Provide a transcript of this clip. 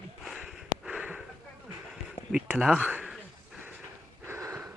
विठ्ठला.